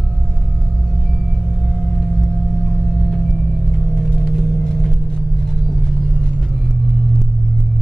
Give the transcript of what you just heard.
(no speech)